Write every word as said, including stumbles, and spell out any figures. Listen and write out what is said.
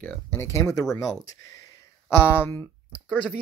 And it came with the remote. Um, of course, if you